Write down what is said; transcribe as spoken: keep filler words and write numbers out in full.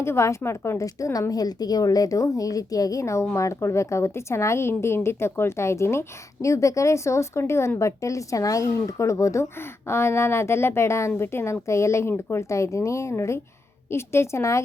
Wash ಮಾಡ್ಕೊಂಡಷ್ಟು ನಮ್ಮ ಹೆಲ್ತಿಗೆ ಒಳ್ಳೆಯದು. ಈ ರೀತಿಯಾಗಿ ನಾವು ಮಾಡ್ಕೊಳ್ಬೇಕಾಗುತ್ತೆ. ಚೆನ್ನಾಗಿ ಹಿಂಡಿ ಹಿಂಡಿ ತಗೊಳ್ತಾ ಇದ್ದೀನಿ. ನೀವು ಬೇಕಾದ್ರೆ ಸೋಸ್ಕೊಂಡು ಒಂದು ಬಟ್ಟೆಯಲ್ಲಿ ಚೆನ್ನಾಗಿ ಹಿಂಡ್ಕೊಳ್ಬೋದು. ನಾನು ಅದೆಲ್ಲ ಬೇಡ ಅಂದ್ಬಿಟ್ಟು ನಾನು ಕೈಯಲ್ಲೇ ಹಿಂಡ್ಕೊಳ್ತಾ ಇದ್ದೀನಿ ನೋಡಿ. ಇಷ್ಟೇ ಚೆನ್ನಾಗಿ.